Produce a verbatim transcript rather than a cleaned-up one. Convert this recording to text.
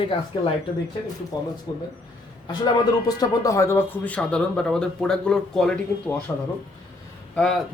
আজকে লাইভটা দেখছেন একটু কমেন্টস করবেন। আসলে আমাদের উপস্থাপনটা হয়তো বা খুবই সাধারণ, বাট আমাদের প্রোডাক্টগুলোর কোয়ালিটি কিন্তু অসাধারণ। আহ,